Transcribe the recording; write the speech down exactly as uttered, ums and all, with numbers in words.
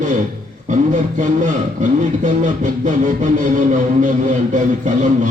అందరికన్నా అన్నిటికన్నా పెద్ద వెపన్ ఏదైనా ఉన్నది అంటే అది కలం.